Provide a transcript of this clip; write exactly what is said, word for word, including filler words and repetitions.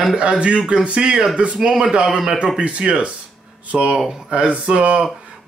And as you can see, at this moment I have a Metro P C S. So as uh,